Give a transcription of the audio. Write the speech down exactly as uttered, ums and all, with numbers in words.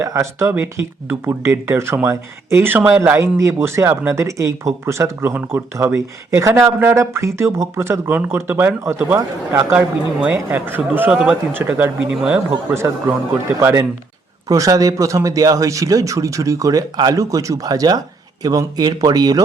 আসতে হবে ঠিক দুপুর দেড়টার সময়। এই সময় লাইন দিয়ে বসে আপনাদের এই ভোগ প্রসাদ গ্রহণ করতে হবে। এখানে আপনারা ফ্রিতেও ভোগ প্রসাদ গ্রহণ করতে পারেন অথবা টাকার বিনিময়ে একশো, দুশো অথবা তিনশো টাকার বিনিময়ে ভোগ প্রসাদ গ্রহণ করতে পারেন। প্রসাদে প্রথমে দেওয়া হয়েছিল ঝুড়ি ঝুড়ি করে আলু কচু ভাজা এবং এরপরই এলো।